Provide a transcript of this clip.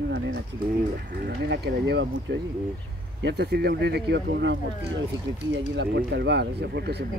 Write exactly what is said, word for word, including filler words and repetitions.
Una nena chiquitita, una nena que la lleva mucho allí. Y antes tenía un nene que iba con una motilla, bicicletilla allí en la puerta del bar, ese fue el que se murió.